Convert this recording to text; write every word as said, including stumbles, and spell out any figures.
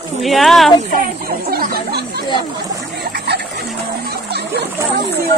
Yeah.